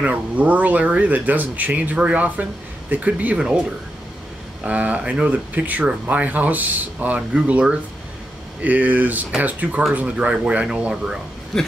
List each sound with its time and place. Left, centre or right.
0.0 s speech: right
4.6 s speech: centre